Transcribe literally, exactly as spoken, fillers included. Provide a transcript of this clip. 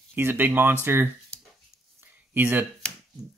He's a big monster. He's a